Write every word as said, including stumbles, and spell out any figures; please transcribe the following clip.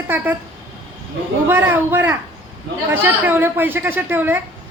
ताटात. उभा राहा, उभा राहा. कशात ठेवले पैसे? कशात ठेवले?